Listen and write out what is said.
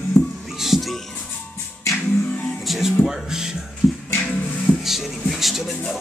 Be still and just worship. He said he reached till it.